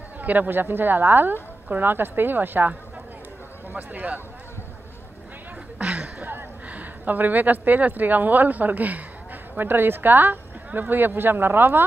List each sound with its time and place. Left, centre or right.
0.2 s speech: right
3.7 s speech: right
5.8 s a sound: centre
6.2 s speech: right